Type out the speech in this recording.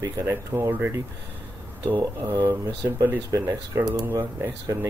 Connect हूँ already, तो मैं सिंपली इस पर नेक्स्ट कर दूँगा। नेक्स्ट करने।